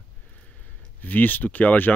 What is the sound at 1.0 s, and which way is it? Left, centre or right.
Speech, left.